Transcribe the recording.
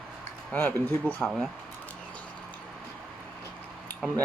เป็นที่ภูเขานะ ทำ